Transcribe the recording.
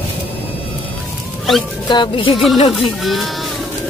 Ay, grabe, gigil na gigil.